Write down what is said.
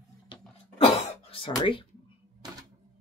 Sorry.